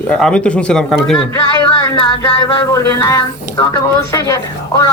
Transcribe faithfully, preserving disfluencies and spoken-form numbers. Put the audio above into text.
আমি তো শুনছিলাম কানে, তুমি ড্রাইভার না, ড্রাইভার বলি না, আমি তোমাকে বলছি যে ওর।